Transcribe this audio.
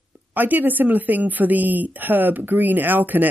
I did a similar thing for the herb green alkanet.